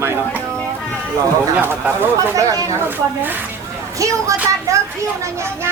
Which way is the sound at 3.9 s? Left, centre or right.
Right.